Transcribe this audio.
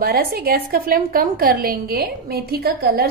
दोबारा से गैस का फ्लेम कम कर लेंगे। मेथी का कलर।